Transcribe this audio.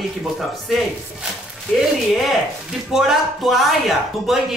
Aqui mostrar pra vocês. Ele é de pôr a toalha no banheiro.